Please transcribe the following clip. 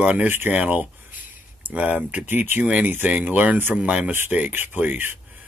On this channel to teach you anything. Learn from my mistakes, please.